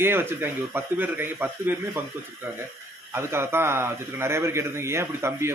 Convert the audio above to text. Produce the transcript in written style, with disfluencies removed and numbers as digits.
வச்சிருக்காங்க. ஒரு 10 பேர் இருக்காங்க, 10 பேருமே பங்கு வச்சிருக்காங்க. அதுக்காக தான் வச்சிருக்காங்க. நிறைய பேர் கேட்டிருந்தீங்க, ஏன் இப்படி தம்பியை